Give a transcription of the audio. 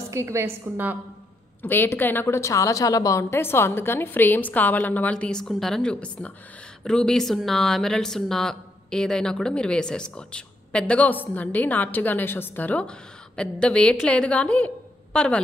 కి వేసుకున్న వేటికైనా కూడా చాలా చాలా బాగుంటాయి. సో అందుకని ఫ్రేమ్స్ కావాలన్న వాళ్ళు తీసుకుంటారని చూపిస్తున్నా. రూబీస్ ఉన్నా ఎమరల్డ్స్ ఉన్నా ఏదైనా కూడా మీరు వేసేసుకోవచ్చు. పెద్దగా వస్తుందండి, నాట్య గణేష్ వస్తారు. పెద్ద వెయిట్ లేదు కానీ పర్వాలేదు.